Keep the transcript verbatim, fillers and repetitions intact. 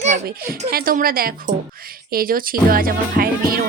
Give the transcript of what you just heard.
হবে। হ্যাঁ, তোমরা দেখো, এই যে ছিল আজ আমার ভাইয়ের মেয়ের।